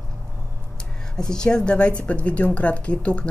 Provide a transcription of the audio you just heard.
А сейчас давайте подведем краткий итог.